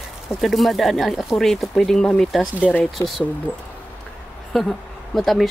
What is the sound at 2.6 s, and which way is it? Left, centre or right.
Speech, left.